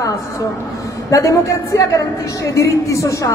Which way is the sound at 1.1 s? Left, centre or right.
Left.